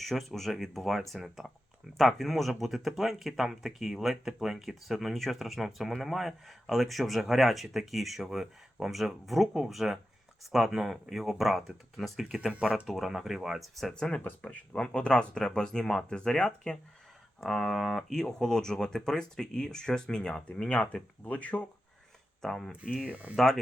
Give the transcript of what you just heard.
Щось уже відбувається не так. Так, він може бути тепленький, там такий ледь тепленький, все одно нічого страшного в цьому немає. Але якщо вже гарячий такий, що вам вже в руку вже складно його брати, тобто наскільки температура нагрівається, все, це небезпечно. Вам одразу треба знімати зарядки і охолоджувати пристрій, і щось міняти. Міняти блочок там і далі.